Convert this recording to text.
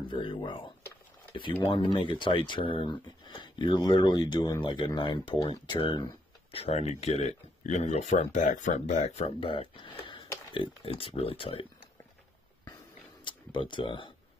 Very well. If you wanted to make a tight turn, you're literally doing like a 9-point turn trying to get it. You're going to go front, back, front, back, front, back. It's really tight. But